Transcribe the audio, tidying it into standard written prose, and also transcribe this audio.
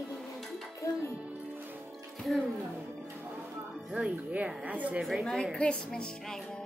Come here. Come here. Oh yeah, that's it right My there. Christmas Shiloh.